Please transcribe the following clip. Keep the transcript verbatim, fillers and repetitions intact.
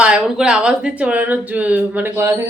এমন করে আওয়াজ দিচ্ছে মানে মানে গলা থেকে।